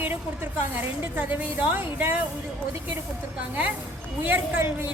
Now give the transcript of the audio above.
கொடுத்துருக்காங்க. 2% இட ஒதுக்கீடு கொடுத்துருக்காங்க உயர்கல்வி.